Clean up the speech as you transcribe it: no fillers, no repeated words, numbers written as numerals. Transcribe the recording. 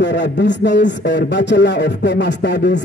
Or a business or Bachelor of Commerce Studies.